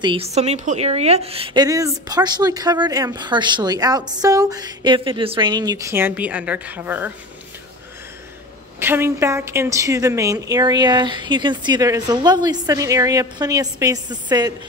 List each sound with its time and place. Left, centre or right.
0.0 s a woman's voice: right
8.7 s a woman's voice: centre